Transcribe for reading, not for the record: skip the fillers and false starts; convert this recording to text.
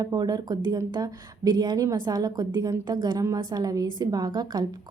Powder కొద్దిగంత, biryani masala కొద్దిగంత, garam masala వేసి బాగా కలుపుకో.